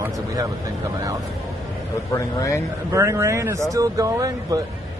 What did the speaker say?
And we have a thing coming out. With Burning Rain? Burning Rain is still going, but